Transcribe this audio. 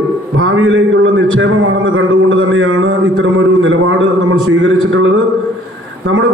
ഭാവിയിലേക്കുള്ള നിക്ഷേപമാണെന്ന് കണ്ടുകൊണ്ട് തന്നെയാണ് ഇത്തരമൊരു നിലപാട് നമ്മൾ സ്വീകരിച്ചിട്ടുള്ളത്. നമ്മുടെ